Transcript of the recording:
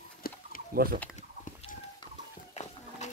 বসো।